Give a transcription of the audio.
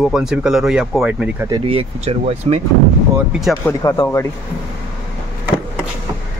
वो कौन से भी कलर हो, ये आपको वाइट में दिखाते हैं। तो ये एक फीचर हुआ इसमें। और पीछे आपको दिखाता हूँ गाड़ी।